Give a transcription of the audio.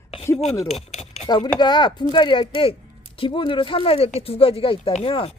기본으로. 그러니까 우리가 분갈이 할 때 기본으로 삼아야 될 게 두 가지가 있다면.